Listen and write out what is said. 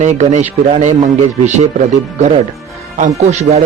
Ganesh Pirane, Mangesh Bhise, Pradeep Garad, Ankush Gade.